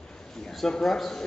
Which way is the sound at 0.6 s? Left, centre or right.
Centre.